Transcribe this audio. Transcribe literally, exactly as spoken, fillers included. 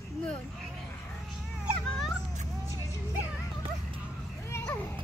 Moon.